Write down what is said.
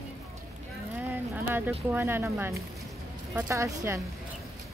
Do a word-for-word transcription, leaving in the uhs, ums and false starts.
Ayan, another kuha na naman. Pataas yan.